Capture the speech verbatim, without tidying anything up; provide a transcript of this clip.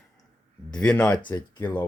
дванадцять кіловат.